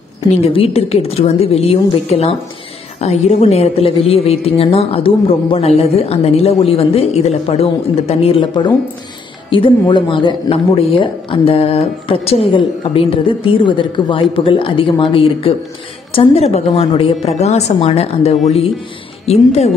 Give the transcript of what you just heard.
நீங்கள் வீட்டிற்கு எடுத்துகிட்டு வந்து வெளியும் வைக்கலாம். இரவு நேரத்தில் வெளியே வைத்தீங்கன்னா அதுவும் ரொம்ப நல்லது. அந்த நில ஒளி வந்து இதில் படும், இந்த தண்ணீரில் படும். இதன் மூலமாக நம்முடைய அந்த பிரச்சனைகள் அப்படின்றது தீர்வதற்கு வாய்ப்புகள் அதிகமாக இருக்கு. சந்திர பகவானுடைய பிரகாசமான அந்த ஒளி இந்த